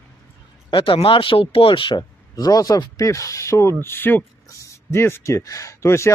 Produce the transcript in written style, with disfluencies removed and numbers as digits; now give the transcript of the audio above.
Это маршал Польши Жозеф Пилсудский. То есть я